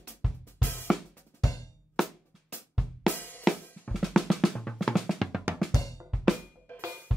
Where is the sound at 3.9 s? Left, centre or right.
Centre.